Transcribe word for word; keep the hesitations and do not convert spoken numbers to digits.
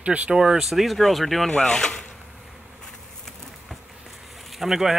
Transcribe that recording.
Stores, so these girls are doing well. I'm gonna go ahead.